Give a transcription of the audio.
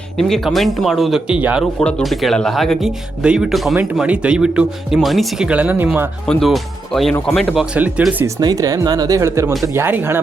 ನಿಮಗೆ ಕಮೆಂಟ್ ಮಾಡುವುದಕ್ಕೆ ಯಾರೂ ಕೂಡ ದುಡ್ಡು ಕೇಳಲ್ಲ. ಹಾಗಾಗಿ ದಯವಿಟ್ಟು ಕಮೆಂಟ್ ಮಾಡಿ, ದಯವಿಟ್ಟು ನಿಮ್ಮ ಅನಿಸಿಕೆಗಳನ್ನು ನಿಮ್ಮ ಒಂದು ಏನು ಕಮೆಂಟ್ ಬಾಕ್ಸಲ್ಲಿ ತಿಳಿಸಿ. ಸ್ನೇಹಿತರೆ, ನಾನು ಅದೇ ಹೇಳ್ತಿರುವಂಥದ್ದು, ಯಾರಿಗೆ ಹಣ.